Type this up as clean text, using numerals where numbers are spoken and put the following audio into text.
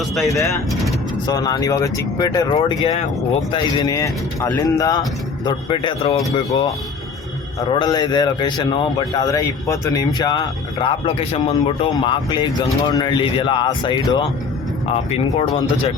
ತೋರಿಸ್ತಾ ಇದೆ. ಸೊ ನಾನಿವಾಗ ಚಿಕ್ಕಪೇಟೆ ರೋಡ್ಗೆ ಹೋಗ್ತಾ ಇದ್ದೀನಿ. ಅಲ್ಲಿಂದ ದೊಡ್ಡಪೇಟೆ ಹತ್ರ ಹೋಗಬೇಕು. ರೋಡಲ್ಲೇ ಇದೆ ಲೊಕೇಶನ್ನು, ಬಟ್ ಆದರೆ 20 ನಿಮಿಷ. ಡ್ರಾಪ್ ಲೊಕೇಶನ್ ಬಂದ್ಬಿಟ್ಟು ಮಾಕ್ಳಿ ಗಂಗೋನಹಳ್ಳಿ ಇದೆಯಲ್ಲ, ಆ side. Pin code ಬಂದು ಚೆಕ್.